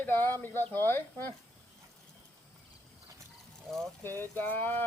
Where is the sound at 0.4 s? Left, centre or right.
Left.